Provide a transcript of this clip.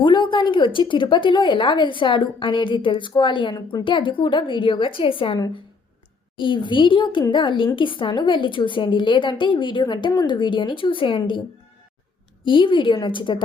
భూలోకానికి వచ్చి తిరుపతిలో ఎలా వెలిసాడు అనేది తెలుసుకోవాలి అనుకుంటే అది కూడా వీడియోగా చేశాను. ఈ వీడియో కింద లింక్ ఇస్తాను, వెళ్ళి చూసేయండి. లేదంటే ఈ వీడియో కంటే ముందు వీడియోని చూసేయండి. ఈ వీడియో నచ్చితే.